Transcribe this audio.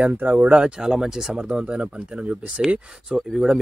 యంత్ర కూడా చాలా మంచి సమర్థవంతమైన పనితీరును చూపిస్తాయి. సో ఇవి కూడా.